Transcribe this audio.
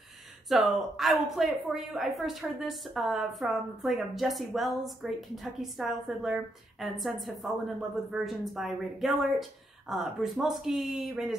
So I will play it for you. I first heard this from the playing of Jesse Wells, great Kentucky-style fiddler, and since have fallen in love with versions by Rita Gellert, Bruce Molsky, Raina